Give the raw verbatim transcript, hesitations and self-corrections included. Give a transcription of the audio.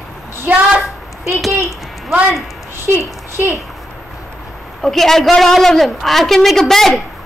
Just freaking one sheep, sheep. Okay, I got all of them. I can make a bed.